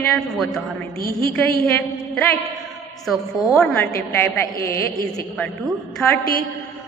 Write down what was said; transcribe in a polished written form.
वो तो हमें दी ही गई है, right? So 4 multiply by a is equal to 30.